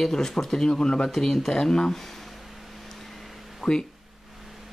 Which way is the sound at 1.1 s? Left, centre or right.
Centre.